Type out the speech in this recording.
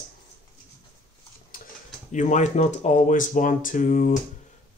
You might not always want to